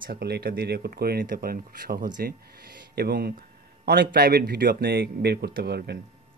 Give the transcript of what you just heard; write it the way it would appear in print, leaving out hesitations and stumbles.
ইচ্ছা করলে এটা দিয়ে রেকর্ড করে নিতে পারেন খুব সহজে, এবং অনেক প্রাইভেট ভিডিও আপনি বের করতে পারবেন।